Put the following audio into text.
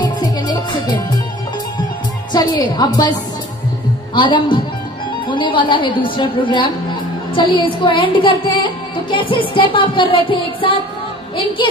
एक सेकेंड, एक सेकेंड। चलिए अब बस आरंभ होने वाला है दूसरा प्रोग्राम। चलिए इसको एंड करते हैं। तो कैसे स्टेप आप कर रहे थे एक साथ इनके?